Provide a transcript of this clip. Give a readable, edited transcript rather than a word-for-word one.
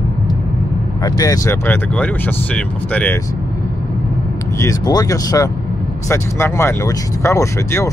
Опять же, я про это говорю, сейчас все время повторяюсь. Есть блогерша. Кстати, нормально, очень хорошая девушка.